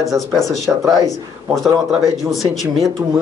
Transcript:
As peças teatrais mostrarão através de um sentimento humano.